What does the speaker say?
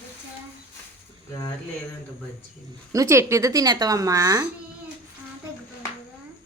గారి లేదంట, బజ్జీ. నువ్వు చట్నీతో తినేస్తావమ్మా. తగ్గిపోయింది.